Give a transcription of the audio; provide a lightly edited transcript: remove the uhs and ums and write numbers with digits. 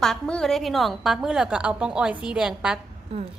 ปักมือเด้พี่น้อง ปักมือแล้วก็เอาปองอ้อยสีแดงปัก